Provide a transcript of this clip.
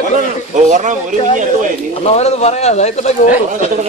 ഒരെണ്ണം ഒരു കുഞ്ഞ് എത്തുപോയി. അണ്ണാ അവരത് പറയാ.